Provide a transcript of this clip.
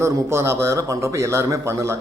ஒரு 30-40,000 பண்ணுறப்ப எல்லாருமே பண்ணலாம்.